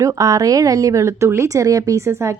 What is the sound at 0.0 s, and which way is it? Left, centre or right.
A woman's voice, right.